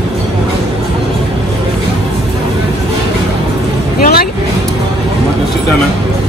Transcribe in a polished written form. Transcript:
You don't like it? I'm not gonna sit down, man.